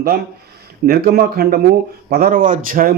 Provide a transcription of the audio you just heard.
నిర్గమకాండము 16వ అధ్యాయం.